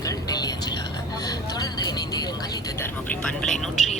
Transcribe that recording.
டெல்லி அஞ்சலாக. தொடர்ந்து இணைந்து இருங்கள். இது தருமபுரி பண்பலை 100.